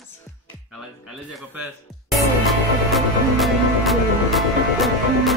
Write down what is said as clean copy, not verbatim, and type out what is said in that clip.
Καλές διακοπές.